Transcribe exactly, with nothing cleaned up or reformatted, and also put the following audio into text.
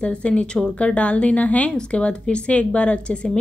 तरह से निचोड़ कर डाल देना है। उसके बाद फिर से एक बार अच्छे से।